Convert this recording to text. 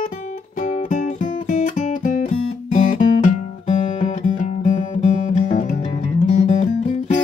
(no speech)